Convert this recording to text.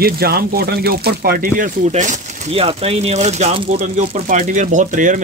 ये जाम कॉटन के ऊपर party wear suit है, ये आता ही नहीं है, मतलब जाम कॉटन के ऊपर पार्टी वियर बहुत रेयर।